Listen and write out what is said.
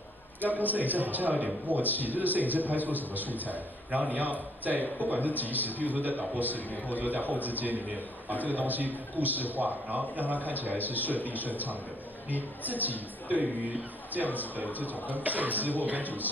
要跟摄影师好像有点默契，就是摄影师拍出什么素材，然后你要在不管是即时，譬如说在导播室里面，或者说在后制间里面，把这个东西故事化，然后让它看起来是顺利顺畅的。你自己对于这样子的这种跟摄影师或跟主持。